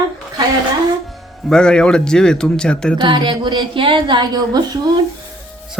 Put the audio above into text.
खायला. बघा, एवढा जीव आहे तुमच्या तरी तुम्ही गाऱ्या गुऱ्याच्या जागेवर बसून.